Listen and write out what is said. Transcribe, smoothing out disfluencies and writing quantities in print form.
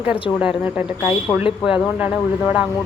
ഭയങ്കര ചൂടായിരുന്നു കേട്ടോ, എന്റെ കൈ പൊള്ളിപ്പോയി. അതുകൊണ്ടാണ് ഉഴുന്നുവട അങ്ങോട്ടും.